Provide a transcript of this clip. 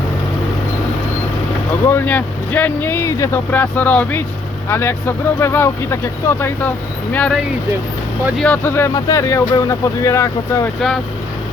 Ogólnie dziennie idzie to praso robić, ale jak są grube wałki, tak jak tutaj, to w miarę idzie. Chodzi o to, że materiał był na podbieraku cały czas.